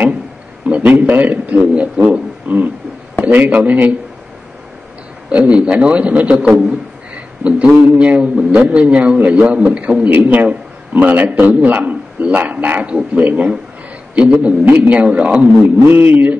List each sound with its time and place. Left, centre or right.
0.7 s a man's voice: right
2.4 s beatboxing: right
3.3 s a man's voice: right
5.3 s a man's voice: centre
15.9 s a sound: right